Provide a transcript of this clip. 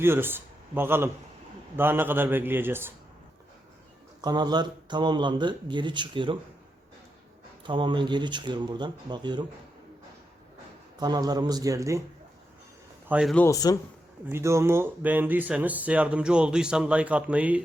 Bekliyoruz. Bakalım daha ne kadar bekleyeceğiz. Kanallar tamamlandı. Geri çıkıyorum. Tamamen geri çıkıyorum buradan. Bakıyorum. Kanallarımız geldi. Hayırlı olsun. Videomu beğendiyseniz, size yardımcı olduysam like atmayı